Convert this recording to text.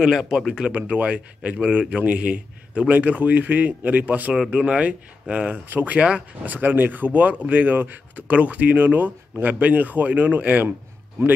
Le pop di klub banduai ya jongi hi. Tu bulan ker khui fi ngari Pastor Dunai sokhia sekarang ni khubor umde krukti no no nga ben kho ino no em.